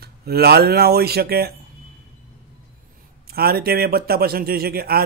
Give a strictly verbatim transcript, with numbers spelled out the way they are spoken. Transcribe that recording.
લાલના હોઈ શકે. આ રીતે બે પત્તા પસંદ થઈ શકે. આ.